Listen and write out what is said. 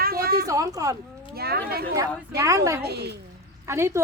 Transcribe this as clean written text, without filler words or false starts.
ตัวที่สองก่อน ยังได้หก ยังได้หก อันนี้ตัว